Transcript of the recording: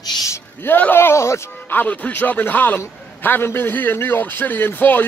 Yeah, Lord. I was a preacher up in Harlem. Haven't been here in New York City in 4 years.